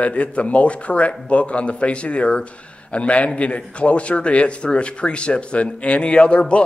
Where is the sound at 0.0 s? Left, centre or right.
Left.